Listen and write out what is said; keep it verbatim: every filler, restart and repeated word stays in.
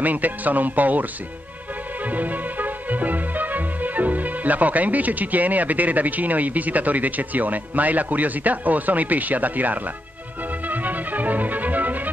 Sono un po' orsi. La foca invece ci tiene a vedere da vicino i visitatori d'eccezione, ma è la curiosità o sono i pesci ad attirarla?